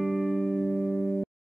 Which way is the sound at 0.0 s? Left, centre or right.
Centre.